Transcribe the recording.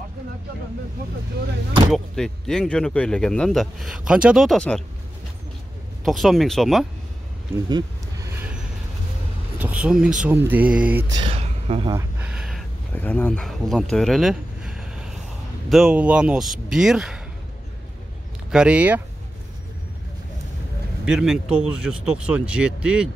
Жок дейт. Эң жөнөкөй эле экен да. Канча деп атасыңар? 90 000 сом, а? 90 000 сом дейт. Так, анан уланта берели. Дэу Ланос 1, Корея, 1997.